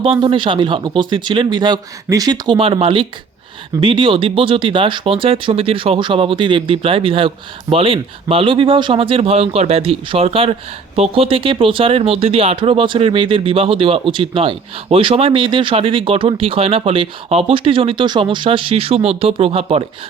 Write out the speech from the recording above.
বন্ধনে সামিল হন। উপস্থিত ছিলেন বিধায়ক নিশীথ কুমার মালিক, বিডিও দিব্যজ্যোতি দাস, পঞ্চায়েত সমিতির সহসভাপতি দেবদীপ রায়। বিধায়ক বলেন, বাল্যবিবাহ সমাজের ভয়ঙ্কর ব্যাধি। সরকার পক্ষ থেকে প্রচারের মধ্যে দিয়ে 18 বছরের মেয়েদের বিবাহ দেওয়া উচিত নয়। ওই সময় মেয়েদের শারীরিক গঠন ঠিক হয় না, ফলে অপুষ্টিজনিত সমস্যা শিশু মধ্যে প্রভাব পড়ে।